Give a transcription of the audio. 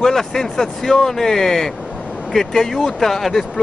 Quella sensazione che ti aiuta ad esplorare.